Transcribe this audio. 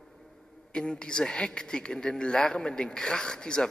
In diese Hektik, in den Lärm, in den Krach dieser